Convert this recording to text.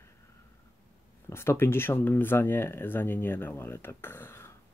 No 150 bym za nie nie dał, ale tak.